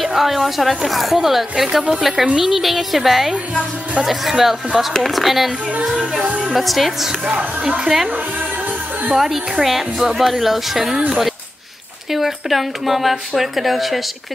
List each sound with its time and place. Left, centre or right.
0.0 s a woman's voice: centre
6.2 s a woman's voice: right
6.5 s a woman's voice: centre
9.1 s a woman's voice: centre
12.1 s a woman's voice: centre